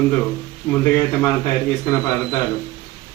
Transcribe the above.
ముందుగా అయితే మనం తయారు చేసుకున్న పదార్థాలు.